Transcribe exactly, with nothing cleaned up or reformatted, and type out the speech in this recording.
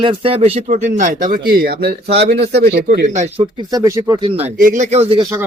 চেয়ে বেশি প্রোটিন নাই, তারপর কি আপনার সয়াবিনের চেয়ে বেশি প্রোটিন নাই, শুটকির চেয়ে বেশি প্রোটিন নাই, এগুলা কেউ জিজ্ঞাসা করে।